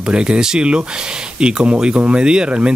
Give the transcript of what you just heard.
Pero hay que decirlo, y como medida realmente.